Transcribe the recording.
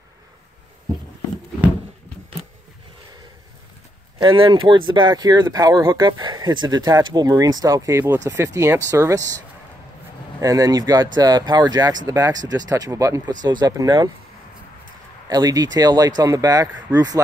And then towards the back here, the power hookup. It's a detachable marine style cable. It's a 50 amp service. And then you've got power jacks at the back, so just touch of a button puts those up and down. LED tail lights on the back, roof